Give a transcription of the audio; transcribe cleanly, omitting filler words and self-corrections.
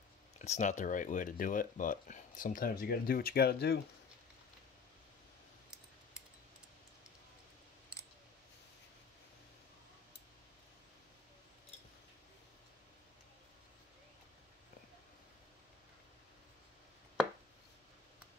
It's not the right way to do it, but sometimes you got to do what you got to do.